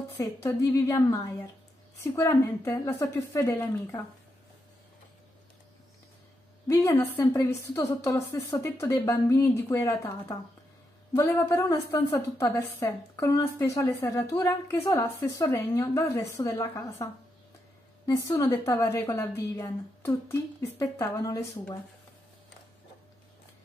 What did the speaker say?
Bozzetto di Vivian Maier, sicuramente la sua più fedele amica. Vivian ha sempre vissuto sotto lo stesso tetto dei bambini di cui era tata. Voleva però una stanza tutta per sé, con una speciale serratura che isolasse il suo regno dal resto della casa. Nessuno dettava regole a Vivian, tutti rispettavano le sue.